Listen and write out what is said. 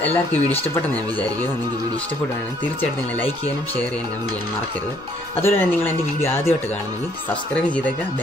എല്ലാവർക്കും ഈ വീഡിയോ ഇഷ്ടപ്പെട്ടെന്ന് ഞാൻ വിചാരിക്കുന്നു. നിങ്ങൾക്ക് വീഡിയോ ഇഷ്ടപ്പെടുവാണെങ്കിൽ തീർച്ചയായിട്ടും നിങ്ങൾ ലൈക്ക് ചെയ്യാനും ഷെയർ ചെയ്യാനും കമൻറ്റ് ചെയ്യാനും മറക്കരുത്. അതുപോലെ തന്നെ നിങ്ങൾ എന്റെ വീഡിയോ ആദ്യമായിട്ട് കാണുന്നെങ്കിൽ സബ്സ്ക്രൈബ് ചെയ്തേക്കുക.